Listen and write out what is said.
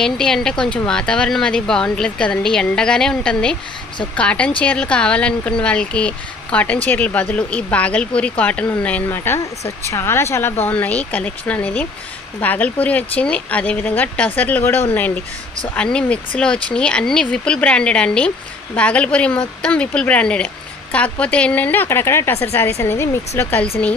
ఏంటి అంటే కొంచెం వాతావరణం అది బాగుండలేదు కదండి, ఎండగానే ఉంటుంది. సో కాటన్ చీరలు కావాలనుకున్న వాళ్ళకి కాటన్ చీరల బదులు ఈ భాగల్పూరి కాటన్ ఉన్నాయన్నమాట. సో చాలా చాలా బాగున్నాయి కలెక్షన్ అనేది. భాగల్పూరి వచ్చింది, అదేవిధంగా టసర్లు కూడా ఉన్నాయండి. సో అన్ని మిక్స్లో వచ్చినాయి, అన్ని విపుల్ బ్రాండెడ్ అండి. భాగల్పూరి మొత్తం విపుల్ బ్రాండెడ్, కాకపోతే ఏంటంటే అక్కడక్కడ టసర్ శారీస్ అనేది మిక్స్లో కలిసినాయి.